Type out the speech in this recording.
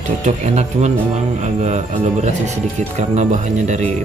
Cocok, enak, cuman emang agak berat sih sedikit karena bahannya dari